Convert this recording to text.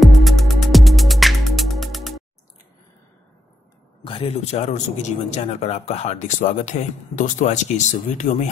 घरेलू उपचार और सुखी जीवन चैनल पर आपका हार्दिक स्वागत है। दोस्तों, आज की इस वीडियो में